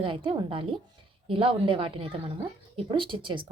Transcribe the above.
అయితే ఉండాలి. ఇలా ఉండే వాటిని అయితే మనము ఇప్పుడు స్టిచ్ చేసుకోవాలి.